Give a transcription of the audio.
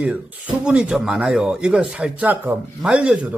수분이 좀 많아요. 이걸 살짝 말려주도록.